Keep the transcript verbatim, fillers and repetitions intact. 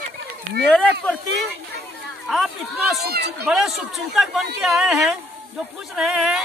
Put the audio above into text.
मेरे प्रति आप इतना बड़े शुभचिंतक बन के आए हैं जो पूछ रहे हैं।